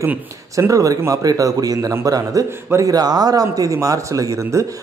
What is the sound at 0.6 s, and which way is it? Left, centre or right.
A man's voice, right.